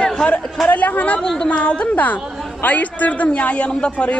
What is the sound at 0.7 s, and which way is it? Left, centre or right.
A woman's voice, left.